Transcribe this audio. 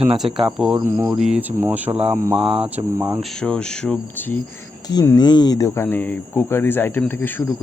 এখানে আছে কাপড়, মরিচ, মশলা, মাছ, মাংস, সবজি, কি নেই এই দোকানে। কুকারিজ আইটেম থেকে শুরু।